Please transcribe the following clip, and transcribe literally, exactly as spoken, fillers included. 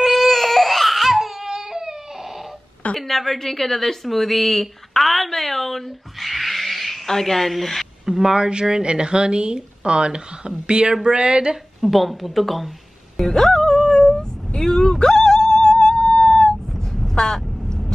I can never drink another smoothie on my own again. Margarine and honey on beer bread. Bomb punto com. You guys, you guys. Ha.